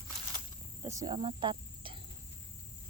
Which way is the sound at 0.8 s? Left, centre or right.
Centre.